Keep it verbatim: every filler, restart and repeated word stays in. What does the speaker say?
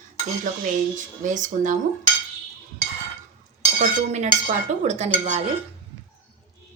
దీంట్లోకి వేయించు వేసుకుందాము. ఒక టూ మినిట్స్ పాటు ఉడకనివ్వాలి.